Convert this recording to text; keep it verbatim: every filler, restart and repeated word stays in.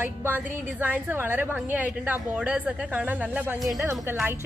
White bandhani designs വളരെ ഭംഗിയായിട്ടുണ്ട്. ആ borders ഒക്കെ കാണാൻ നല്ല ഭംഗിയുണ്ട്. നമുക്ക് ലൈറ്റ്.